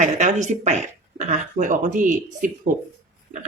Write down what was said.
ตั้งแต่วันที่18นะคะหวยออกวันที่16นะคะ